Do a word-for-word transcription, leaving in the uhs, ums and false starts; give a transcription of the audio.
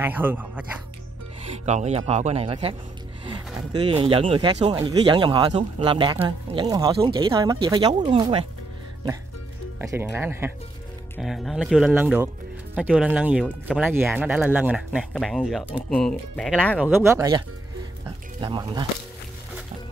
Ai hơn họ chứ. Còn cái dòng họ của này nó khác, anh cứ dẫn người khác xuống, anh cứ dẫn dòng họ xuống làm đạt thôi, dẫn dòng họ xuống chỉ thôi, mắc gì phải giấu đúng không các bạn. Nè bạn xem nhận lá nè ha, à, nó, nó chưa lên lân được, nó chưa lên lân nhiều, trong lá già nó đã lên lân rồi nè. Nè các bạn bẻ cái lá rồi góp góp lại chưa. Đó, làm mầm thôi.